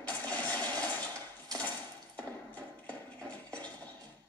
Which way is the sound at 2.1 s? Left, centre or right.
Centre.